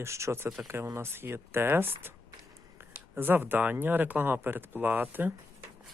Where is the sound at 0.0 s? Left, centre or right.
Right.